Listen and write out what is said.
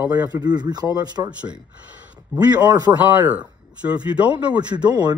All they have to do is recall that start scene. We are for hire. So if you don't know what you're doing,